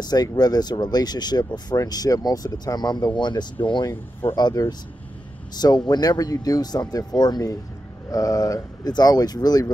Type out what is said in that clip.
Sake, whether it's a relationship or friendship, most of the time I'm the one that's doing for others. So whenever you do something for me, it's always really, really